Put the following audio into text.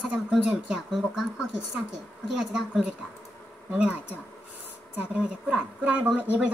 찾아보면 굶주림, 기아, 공복감, 허기, 시장기, 허기가 지다, 굶주리다. 이런 게 나왔죠. 자, 그리고 이제 꾸란. 꾸란을 보면 입을.